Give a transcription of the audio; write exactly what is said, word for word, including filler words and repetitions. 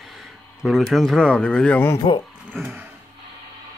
Quelle centrali, vediamo un po'.